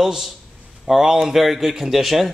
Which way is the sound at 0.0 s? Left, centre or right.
Centre.